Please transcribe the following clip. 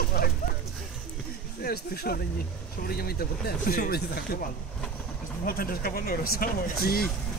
Este sóbralle moita potencia, sóbralle tan cabalo. Este faltan as cavadoras agora. Sí.